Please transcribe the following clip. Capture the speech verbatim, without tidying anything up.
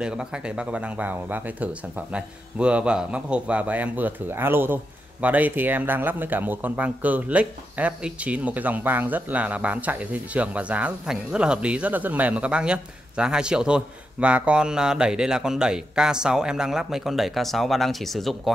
Đây các bác khách này, bác các bạn đang vào bác cái thử sản phẩm này, vừa mở móc hộp và và em vừa thử alo thôi. Và đây thì em đang lắp với cả một con vang cơ Lake ép ích chín, một cái dòng vang rất là là bán chạy ở trên thị trường và giá thành rất là hợp lý, rất là rất mềm mà các bác nhé. Giá hai triệu thôi. Và con đẩy đây là con đẩy K sáu, em đang lắp mấy con đẩy K sáu và đang chỉ sử dụng có.